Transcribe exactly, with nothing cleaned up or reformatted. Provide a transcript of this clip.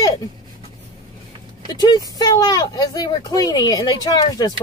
The tooth fell out as they were cleaning it, and they charged us for